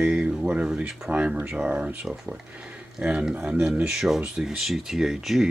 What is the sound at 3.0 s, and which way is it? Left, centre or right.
Speech, centre.